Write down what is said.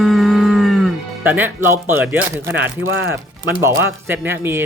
แต่เนี้ยเราเปิดเยอะถึงขนาดที่ว่ามันบอกว่าเซตเนี้ยมี